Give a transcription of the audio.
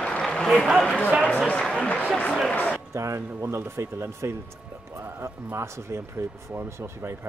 They have the chances and just Darren, 1-0 defeat to Linfield, a massively improved performance. You must be very proud.